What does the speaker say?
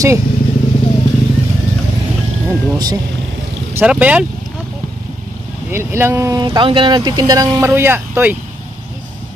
Ayan, 12. Sarap ba yan? Opo. Ilang taon ka na nagtitinda ng maruya, Toy?